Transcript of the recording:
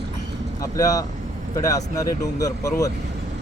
आपल्याकडे असणारे डोंगर पर्वत.